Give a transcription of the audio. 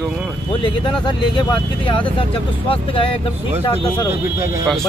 वो लेके था ना सर, लेके बात की तो याद है सर, जब तो स्वस्थ गए एकदम ठीक ठाक था सर।